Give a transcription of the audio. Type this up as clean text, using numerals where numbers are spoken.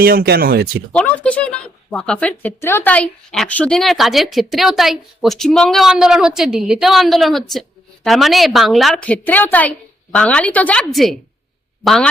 নিয়ম কেন হয়েছিল? কোনো কিছুই নয়। ওয়াকফের ক্ষেত্রেও তাই, 100 দিনের কাজের ক্ষেত্রেও তাই, পশ্চিমবঙ্গেও আন্দোলন হচ্ছে, দিল্লিতেও আন্দোলন হচ্ছে, তার মানে বাংলার ক্ষেত্রেও তাই। বাঙালি তো জাগছে। বাঙালি।